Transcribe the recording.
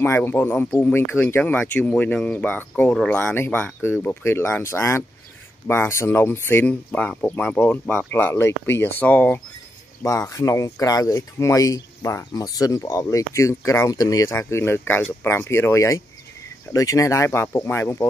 ម៉ែបងប្អូនអំពូមីងឃើញអញ្ចឹងបាទជាមួយនឹងបាទកូរ៉ូឡានេះបាទគឺប្រភេទឡានស្អាតបាទសនំស៊ីនបាទពុកម៉ែបងប្អូនបាទផ្លាកលេខ2អសបាទក្នុងក្រៅអីថ្មីបាទម៉ាស៊ីនប្រអប់លេខជើងក្រោមធានាថាគឺនៅ95%ហើយដូច្នេះដែរបាទពុកម៉ែបងប្អូន។